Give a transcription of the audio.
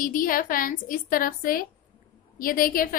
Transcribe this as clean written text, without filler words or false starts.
सीधी है फ्रेंड्स इस तरफ से। ये देखिए।